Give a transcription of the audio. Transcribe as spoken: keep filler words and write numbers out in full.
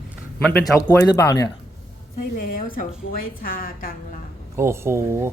มันเป็นเฉาก๊วยหรือเปล่าเนี่ย ใช่แล้วเฉาก๊วยชากังลาว โอ้โห